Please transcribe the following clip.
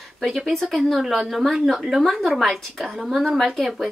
Pero yo pienso que es lo más normal, chicas, lo más normal que pues.